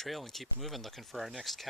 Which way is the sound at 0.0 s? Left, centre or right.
Centre.